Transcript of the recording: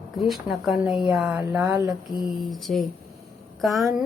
કૃષ્ણ કનૈયા લાલ કી જય. કાન.